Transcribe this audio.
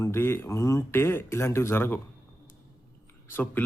ఉంటే ఇలాంటివి జరగవు. సో.